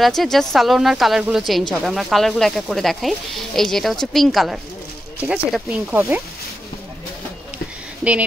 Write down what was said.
আছে, জাস্ট সালোয়ার কালারগুলো চেঞ্জ হবে। আমরা কালারগুলো এক এক করে দেখাই। এই যে এটা হচ্ছে পিঙ্ক কালার, ঠিক আছে, এটা পিঙ্ক হবে। দেন।